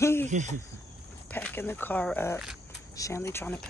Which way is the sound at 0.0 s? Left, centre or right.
Centre.